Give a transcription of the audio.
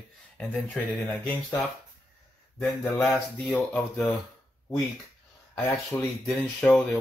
and then traded in at GameStop. Then the last deal of the week, I actually didn't show the